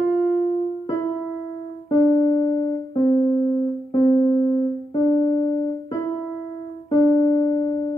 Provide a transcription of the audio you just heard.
(no speech)